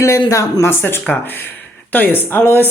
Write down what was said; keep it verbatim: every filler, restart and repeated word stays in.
Bielenda maseczka. To jest aloes.